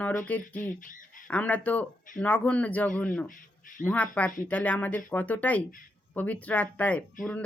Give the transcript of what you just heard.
নরকের কীট, আমরা তো নগণ্য জঘন্য মহাপাপী। তাহলে আমাদের কতটাই পবিত্র আত্মায় পূর্ণ।